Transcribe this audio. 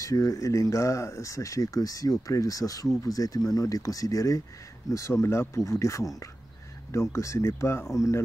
Elenga, sachez que si auprès de Sassou vous êtes maintenant déconsidéré, nous sommes là pour vous défendre. Donc ce n'est pas, on